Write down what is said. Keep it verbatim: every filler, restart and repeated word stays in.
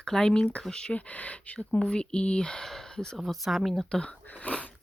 Climbing właściwie się tak mówi, i z owocami, no to.